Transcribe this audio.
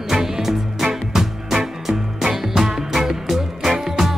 And like a good girl, I